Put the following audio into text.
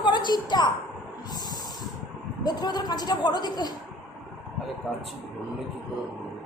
করো চিটটা, ভেতরে ভেতরে কাঁচিটা ভরো দিকে। আরে কাঁচি ভরলে কি করে ভরবো?